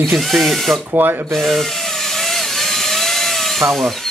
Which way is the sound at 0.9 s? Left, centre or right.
Right.